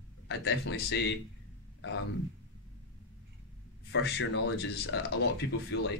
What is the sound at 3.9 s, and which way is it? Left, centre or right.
Speech, left.